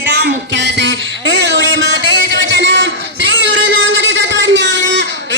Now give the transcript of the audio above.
मुख्य से हे गौरी माते वचन श्री गुरु सांगती तत्वज्ञान.